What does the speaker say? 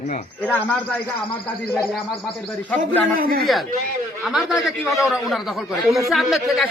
এটা আমার জায়গা, আমার দাদির বাড়ি, আমার বাপের বাড়ি, সবগুলো আমার সিরিয়াল। আমার জায়গা কিভাবে ওনারা দখল করে? আপনার থেকে।